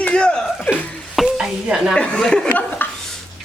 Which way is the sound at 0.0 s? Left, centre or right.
Centre.